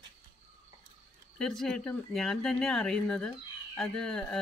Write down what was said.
തീർച്ചയായിട്ടും ഞാൻ തന്നെ അറിയുന്നത് അത്.